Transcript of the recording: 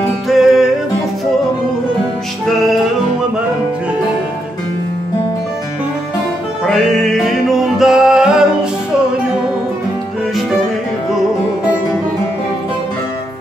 Tempo fomos tão amantes para inundar um sonho destruído.